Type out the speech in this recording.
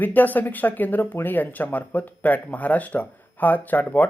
विद्या समीक्षा केंद्र, पुणे यांच्यामार्फत पॅट महाराष्ट्र हा चॅटबॉट.